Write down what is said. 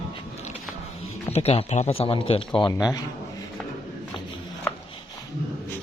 ไปกราบพระประจำวันเกิดก่อนนะ